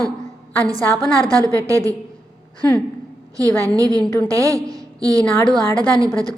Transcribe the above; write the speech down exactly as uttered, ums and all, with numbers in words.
అని శాపనార్థాలు పెట్టేది. ఇవన్నీ వింటుంటే ఈనాడు ఆడదాని బ్రతుకు.